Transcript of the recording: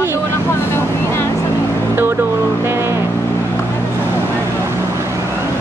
ดูละครเร็วๆนี้นะสนุก ดูดูแน่